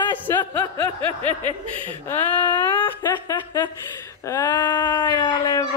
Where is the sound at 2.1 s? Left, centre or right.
Centre.